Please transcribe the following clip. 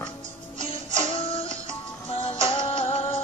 You do, my love.